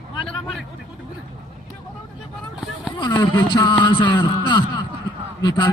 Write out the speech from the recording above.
One out के chance और।